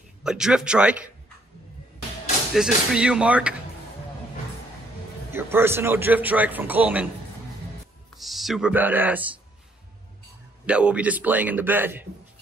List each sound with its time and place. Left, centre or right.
0.2 s a man's voice: centre
2.5 s a man's voice: centre
5.3 s a man's voice: centre
8.2 s a man's voice: centre
10.7 s a man's voice: centre